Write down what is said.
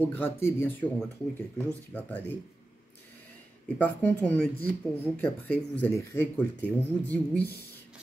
Gratter, bien sûr, on va trouver quelque chose qui ne va pas aller. Et par contre, on me dit pour vous qu'après, vous allez récolter. On vous dit oui.